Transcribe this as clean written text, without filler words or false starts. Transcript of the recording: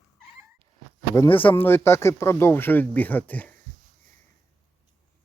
Вони за мною так і продовжують бігати.